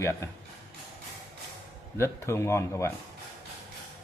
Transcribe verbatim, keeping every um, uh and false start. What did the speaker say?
Việt này. Rất thơm ngon các bạn.